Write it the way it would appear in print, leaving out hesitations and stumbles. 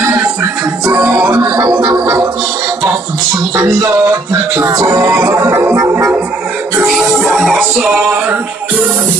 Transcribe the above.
We can ride off into the night, we can ride. If she's by my side.